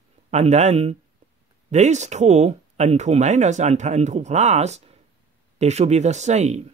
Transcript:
And then these two, N2 minus and N2 plus, they should be the same.